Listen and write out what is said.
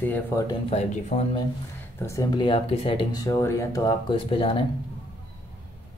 A14 5G phone में। तो simply आपकी सेटिंग शो हो रही है, तो आपको इस पर जाना है।